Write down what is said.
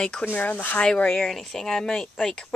Like when we're on the highway or anything, I might, like,